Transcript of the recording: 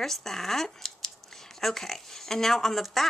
There's that. Okay, and now on the back.